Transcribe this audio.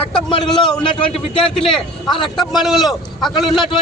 రక్తపు మడుగులో ఉన్నటువంటి విద్యార్థిని ఆ రక్తపు మడుగులో అక్కడ ఉన్నటువంటి.